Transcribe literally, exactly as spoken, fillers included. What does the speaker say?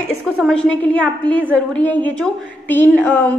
इसको समझने के लिए आपके लिए ज़रूरी है ये जो तीन।